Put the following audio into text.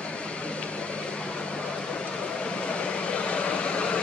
(no speech)